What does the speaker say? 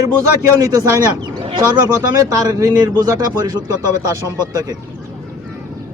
বোঝা কেউ নিতে চায় না। সর্বপ্রথমে তার ঋণের বোঝাটা পরিশোধ করতে হবে তার সম্পদ থেকে।